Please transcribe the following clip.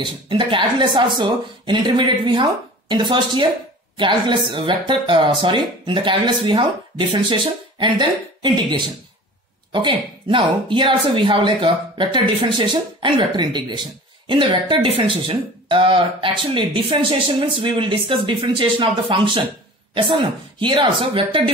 In the calculus also, in intermediate we have, in the first year, calculus vector, in the calculus we have differentiation and then integration. Okay, now here also we have like a vector differentiation and vector integration. In the vector differentiation, actually differentiation means we will discuss differentiation of the function. Yes or no? Here also vector